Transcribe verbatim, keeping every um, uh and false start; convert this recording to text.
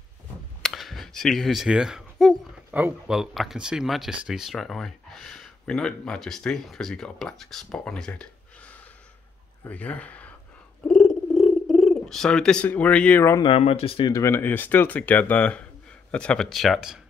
See who's here. Ooh. Oh, well, I can see Majesty straight away. We know Majesty because he's got a black spot on his head. There we go. So this is, we're a year on now. Majesty and Divinity are still together. Let's have a chat.